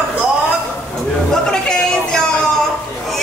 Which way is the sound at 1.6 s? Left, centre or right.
Centre.